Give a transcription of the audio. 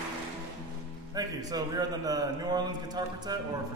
Thank you. So we are the New Orleans Guitar Quartet, or for